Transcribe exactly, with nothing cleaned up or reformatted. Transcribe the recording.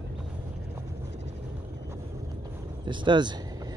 This does.